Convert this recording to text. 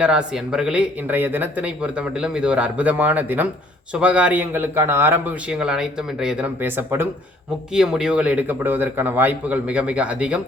ராசி அன்பர்களே, இன்றைய தினத்தினை பொறுத்தமட்டிலும் இது ஒரு அற்புதமான தினம். சுபகாரியங்களுக்கான ஆரம்ப விஷயங்கள் அனைத்தும் இன்றைய தினம் பேசப்படும். முக்கிய முடிவுகள் எடுக்கப்படுவதற்கான வாய்ப்புகள் மிக மிக அதிகம்.